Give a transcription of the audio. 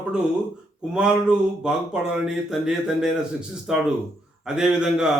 అప్పుడు కుమారుడు బాగుపడాలని తండ్రి అయినా శిక్షిస్తాడు. అదేవిధంగా.